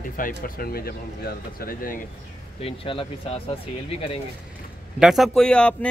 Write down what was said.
5% में जब हम ज़्यादातर चले जाएंगे तो इंशाल्लाह फिर साथ साथ सेल भी करेंगे। डॉक्टर साहब, कोई आपने।